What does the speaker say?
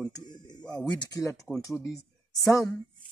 a weed killer to control this. Some.